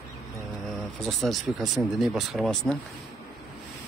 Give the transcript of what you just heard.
Қазақстан Республикасының діни басқармасының.